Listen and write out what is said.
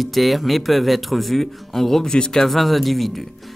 Mais peuvent être vus en groupe jusqu'à 20 individus.